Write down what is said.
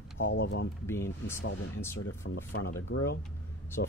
All of them being installed and inserted from the front of the grill. So